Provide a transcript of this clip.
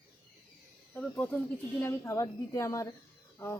তবে প্রথম কিছুদিন আমি খাবার দিতে আমার